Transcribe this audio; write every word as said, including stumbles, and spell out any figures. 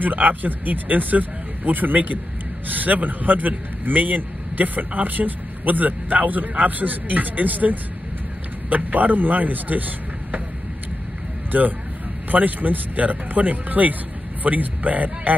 Options each instance, which would make it seven hundred million different options. Was it a thousand options each instance? The bottom line is this. The punishments that are put in place for these bad acts.